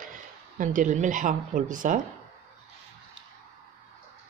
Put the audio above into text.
غندير الملحة والبزار.